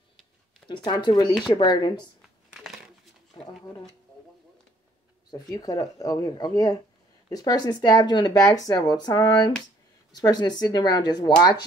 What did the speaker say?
It's time to release your burdens. Uh-oh, hold on. So if you cut up over here. Oh, yeah. This person stabbed you in the back several times. This person is sitting around just watching.